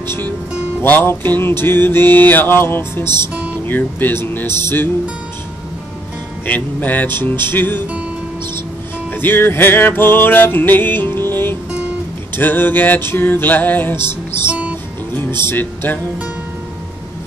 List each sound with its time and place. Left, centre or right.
0.0 s speech: left
0.8 s music: left
6.4 s music: left
9.1 s music: left
14.5 s music: centre
15.1 s music: left